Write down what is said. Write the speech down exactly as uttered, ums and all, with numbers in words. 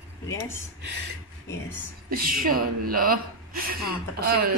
Yes. Yes. Inshallah. Ah, tapos yung